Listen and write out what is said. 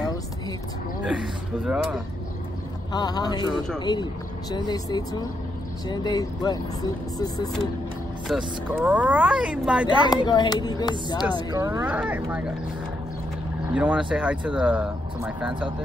Bro, stay tuned. What's wrong? Huh, Haiti. Haiti. Shouldn't they stay tuned? Shouldn't they what? Subscribe, my guy. There you go, Haiti. Good job. Subscribe, my guy. You don't want to say hi to my fans out there?